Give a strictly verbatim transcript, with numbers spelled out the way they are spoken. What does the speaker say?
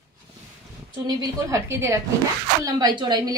चुन्नी बिल्कुल हटके दे रखी है, फुल लंबाई चौड़ाई मिले।